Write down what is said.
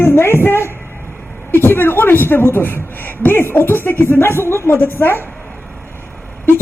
Neyse 2013'te budur. Biz 38'i nasıl unutmadıksa.